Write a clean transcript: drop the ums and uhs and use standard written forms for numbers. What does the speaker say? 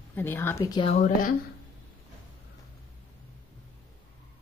And यहाँ पे क्या हो रहा है?